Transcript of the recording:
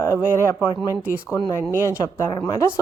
వేరే అపాయింట్మెంట్ తీసుకుని రండి అని చెప్తారనమాట. సో.